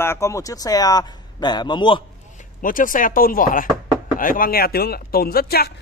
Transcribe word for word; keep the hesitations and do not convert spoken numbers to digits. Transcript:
Là có một chiếc xe để mà mua. Một chiếc xe tôn vỏ này. Đấy, các bác nghe tiếng tôn rất chắc.